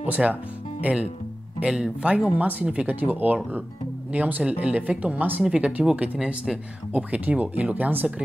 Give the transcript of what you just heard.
O sea, el fallo más significativo, o digamos el defecto más significativo que tiene este objetivo y lo que han